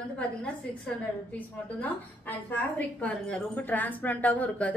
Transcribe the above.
வந்து பாத்தீங்கன்னா 600 ருபீஸ் மட்டும்தான். அண்ட் ஃபேப்ரிக் பாருங்க, ரொம்ப டிரான்ஸ்பரண்டாவும் இருக்காது.